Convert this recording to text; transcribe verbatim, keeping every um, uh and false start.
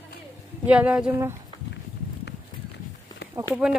Yalah, jomlah. Aku pun dah.